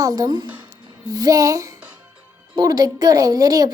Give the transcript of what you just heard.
Aldım ve burada görevleri yapacağım.